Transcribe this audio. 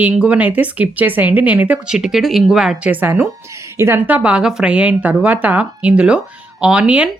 ఇంగువనైతే skip చేసేయండి. నేనైతే ఒక చిటికెడు ఇంగువ యాడ్ చేశాను. ఇదంతా బాగా ఫ్రై అయిన తరువాత ఇందులో ఆనియన్,